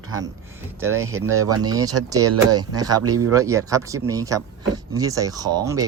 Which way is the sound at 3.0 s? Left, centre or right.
Right.